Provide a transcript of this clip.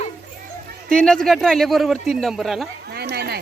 तीनच गट राहिले बरोबर, 3 नंबर आला. नाही नाही नाही.